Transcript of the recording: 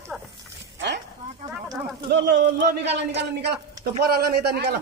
ल ल ल, निकाल निकाल निकाल, त्यो पराललाई यता निकाल।